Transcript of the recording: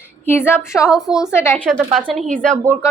হিজাব সহ full set একসাথে পাচ্ছেন, হিজাব বোরকা।